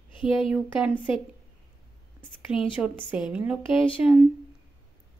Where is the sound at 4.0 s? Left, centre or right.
Centre.